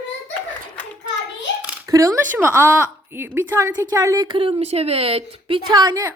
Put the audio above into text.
Kırılmış mı? Aa, bir tane tekerleği kırılmış, evet. Bir tane.